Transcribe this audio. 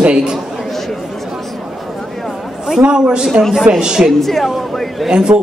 Streek. Flowers and Fashion. En volgens